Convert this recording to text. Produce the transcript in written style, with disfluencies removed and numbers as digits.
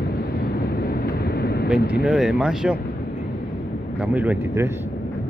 29 de mayo 2023.